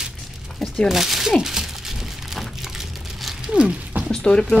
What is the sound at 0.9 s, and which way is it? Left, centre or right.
Crumpling, centre.